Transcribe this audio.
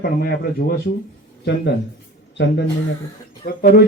પણ અમે આપણે જોવો શું ચંદન, ચંદન લઈને આપણે પરોજ.